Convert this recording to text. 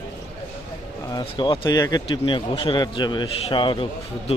আজকে অথই একের টিপ নিয়ে ঘোষেরহাট যাবে শাহরুখ।